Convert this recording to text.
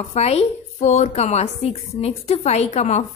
5, 4, 6, next 5,